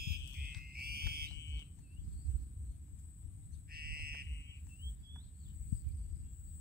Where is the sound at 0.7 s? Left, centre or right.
Right.